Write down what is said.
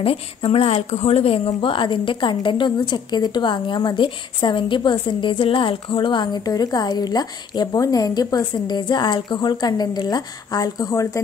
നമ്മൾ ആൽക്കഹോൾ വാങ്ങുമ്പോൾ അതിൻ്റെ കണ്ടൻറ്റ് ഒന്ന് ചെക്ക് ചെയ്തിട്ട് വാങ്ങിയാൽ മതി. 70% ഉള്ള ആൽക്കഹോൾ വാങ്ങിയിട്ടൊരു കാര്യമില്ല. Above 90% alcohol കണ്ടൻറ്റുള്ള alcohol.